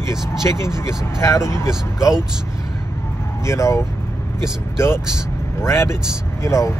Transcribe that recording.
You get some chickens, you get some cattle, you get some goats, you know, you get some ducks, rabbits, you know.